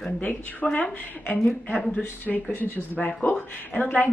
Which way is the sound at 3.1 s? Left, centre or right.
Left.